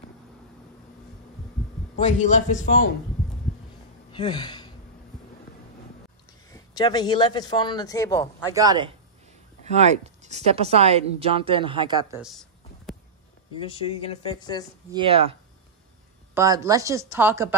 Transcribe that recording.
Wait, he left his phone. Jeffy, he left his phone on the table. I got it. Alright, step aside, Jonathan. I got this. You sure you're gonna fix this? Yeah. But let's just talk about.